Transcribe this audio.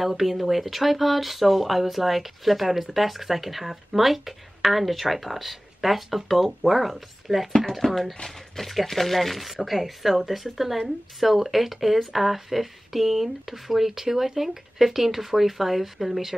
That would be in the way of the tripod, so I was like, Flipout is the best because I can have mic and a tripod. Best of both worlds. Let's add on, let's get the lens. Okay, so this is the lens. So it is a 15 to 42, I think. 15 to 45 millimeter.